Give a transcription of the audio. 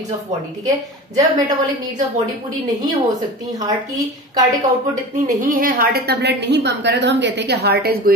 Of body, ठीक है। जब metabolic needs of body पूरी नहीं हो सकती, हार्ट की कार्डियक आउटपुट इतनी नहीं है, हार्ट इतना ब्लड नहीं पंप कर रहा, तो हम कहते हैं कि heart is going.